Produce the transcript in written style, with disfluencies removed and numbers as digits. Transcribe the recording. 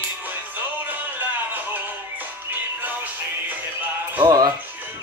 Oh, hein.